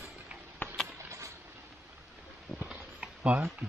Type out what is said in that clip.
What?